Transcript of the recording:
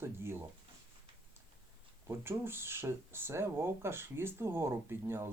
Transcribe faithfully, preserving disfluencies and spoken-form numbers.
То діло. Почувши се, вовк аж хвіст угору підняв.